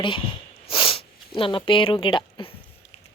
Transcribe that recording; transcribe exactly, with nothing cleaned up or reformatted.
ನನ್ನ ಪೇರು ಗಿಡ.